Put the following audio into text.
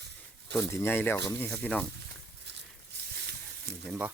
ต้นที่ใหญ่แล้วก็มีครับพี่น้อง นี่เห็นบ่